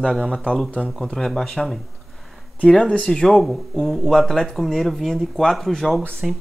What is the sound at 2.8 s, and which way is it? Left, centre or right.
Speech, centre.